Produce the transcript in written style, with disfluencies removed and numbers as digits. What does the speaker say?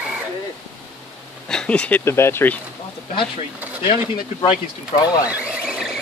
He's hit the battery. Oh, it's a battery. The only thing that could break his control arm.